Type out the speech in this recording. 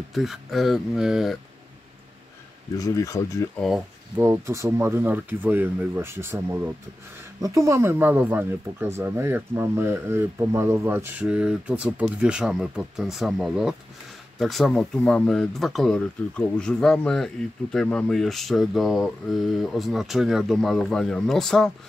Tych, jeżeli chodzi o, bo to są marynarki wojennej właśnie samoloty. No tu mamy malowanie pokazane, jak mamy pomalować to, co podwieszamy pod ten samolot. Tak samo tu mamy dwa kolory tylko używamy i tutaj mamy jeszcze do oznaczenia, do malowania nosa.